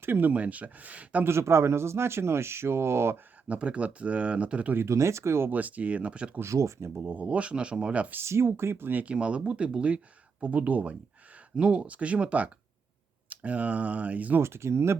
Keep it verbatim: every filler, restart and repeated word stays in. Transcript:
Тим не менше, там дуже правильно зазначено, що, наприклад, е, на території Донецької області на початку жовтня було оголошено, що, мовляв, всі укріплення, які мали бути, були побудовані. Ну, скажімо так, е, і знову ж таки, не.